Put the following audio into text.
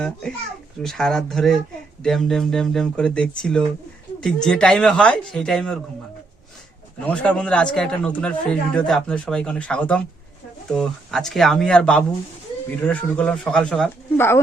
সারা রাত ধরে dam dam dam dam করে দেখছিল, ঠিক যে টাইমে হয় সেই টাইমে ওর ঘুম ভাঙে। নমস্কার বন্ধুরা, আজকে একটা নতুন আর ফ্রেশ ভিডিওতে আপনাদের সবাইকে অনেক স্বাগতম। তো আজকে আমি আর বাবু ভিডিওটা শুরু করলাম সকাল সকাল। বাবু।